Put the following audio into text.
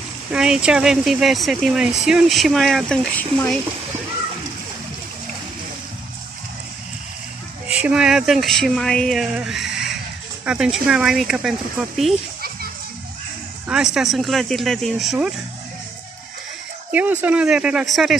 Aici avem diverse dimensiuni, și mai adânc și mai adânc și mai adâncime mai mică pentru copii. Astea sunt clădirile din jur. E o zonă de relaxare.